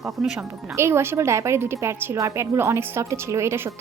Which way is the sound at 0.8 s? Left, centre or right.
Right.